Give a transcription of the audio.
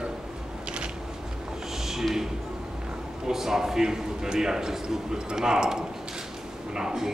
Și pot să afirm cu tărie acest lucru, că n-a avut până acum.